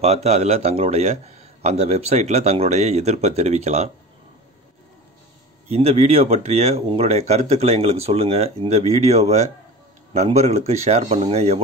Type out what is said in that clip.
பார்த்து அதில் தங்களுடைய அந்த வெப்சைட்டில் தங்களுடைய எதிர்ப்பை தெரிவிக்கலாம். இந்த வீடியோ பற்றிய உங்களுடைய கருத்துக்களை எங்களுக்கு சொல்லுங்கள். இந்த வீடியோவை நண்பர்களுக்கு ஷேர் பண்ணுங்கள்.